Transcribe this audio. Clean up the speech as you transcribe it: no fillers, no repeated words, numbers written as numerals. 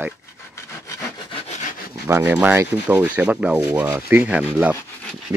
Và ngày mai chúng tôi sẽ bắt đầu tiến hành lợp.